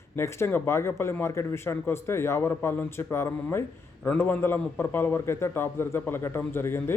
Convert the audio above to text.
Next ఇంకా Bagepalli market విషయానికి వస్తే 50 రూపాయల నుంచి ప్రారంభమై 230 రూపాయల వరకు అయితే టాప్ ధర అయితే పలకటం జరిగింది.